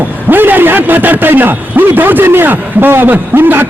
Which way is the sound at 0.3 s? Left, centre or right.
Right.